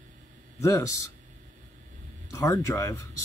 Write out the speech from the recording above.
This hard drive